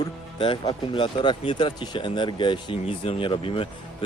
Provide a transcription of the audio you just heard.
Tak jak w akumulatorach nie traci się energia, jeśli nic z nią nie robimy.